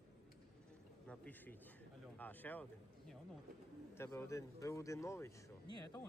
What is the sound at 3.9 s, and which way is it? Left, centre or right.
Speech, centre.